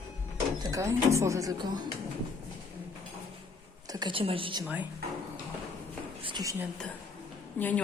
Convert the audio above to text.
Czekaj, otworzę tylko. Czekaj, trzymaj, trzymaj. Ściśnięte. Nie, nie.